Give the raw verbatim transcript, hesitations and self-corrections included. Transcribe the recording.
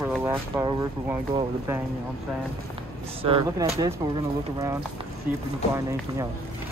For the last firework, we want to go out with a bang, you know what I'm saying? Yes, sir. So we're looking at this, but we're gonna look around, see if we can find anything else.